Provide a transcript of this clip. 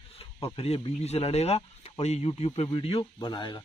और फिर ये बीवी से लड़ेगा और ये यूट्यूब पे वीडियो बनाएगा।